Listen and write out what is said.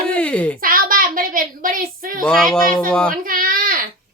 ย ชาวบ้านไม่ได้เป็นไม่ได้ซื้อขายป่าสงวนค่ะ